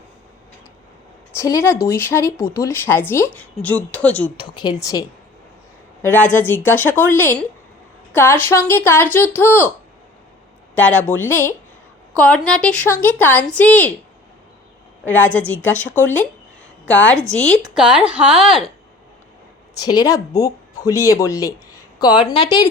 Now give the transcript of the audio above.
ছেলেরা দুই সারি পুতুল সাজিয়ে যুদ্ধ যুদ্ধ খেলছে। রাজা জিজ্ঞাসা করলেন, কার সঙ্গে কার যুদ্ধ? তারা বললে, কর্ণাটের সঙ্গে কাঞ্চির। রাজা জিজ্ঞাসা করলেন, কার জিত কার হার? ছেলেরা বুক ফুলিয়ে বললে, কর্ণাটের।